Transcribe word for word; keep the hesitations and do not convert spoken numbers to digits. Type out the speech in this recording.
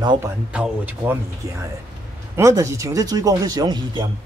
老板偷学一寡物件的。我但是像这水管，这是拢鱼店。